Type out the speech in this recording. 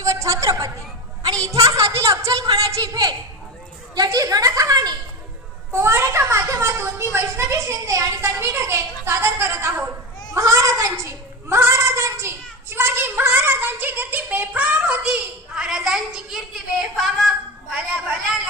छत्रपती आणि इतिहासातील अफजल खानाची भेट याची रणकहाणी पोवाड्याच्या माध्यमातून मी वैष्णवी शिंदे आणि तन्वी ढगे सादर करत आहोत. महाराजांची, महाराजांची, शिवाजी महाराजांची कीर्ती बेफाम होती. महाराजांची कीर्ती बेफाम, भल्या भल्या.